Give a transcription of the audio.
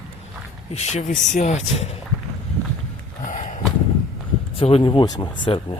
І ще висять. Сьогодні 8 серпня.